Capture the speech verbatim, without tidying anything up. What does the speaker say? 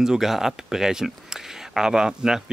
Sogar abbrechen. Aber na,